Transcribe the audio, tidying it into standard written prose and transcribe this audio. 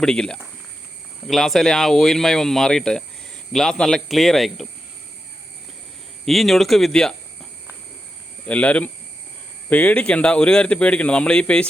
പിടിക്കില്ല. ഗ്ലാസ്സിലെ ആ ഓയിൽ മയം ഒന്ന് മാറിയിട്ട് ഗ്ലാസ് നല്ല ക്ലിയർ ആയി കിട്ടും. ഈ ഞൊടുക്ക് വിദ്യ എല്ലാവരും പേടിക്കണ്ട, ഒരു കാര്യത്തിൽ പേടിക്കണ്ട. നമ്മൾ ഈ പേസ്റ്റ്.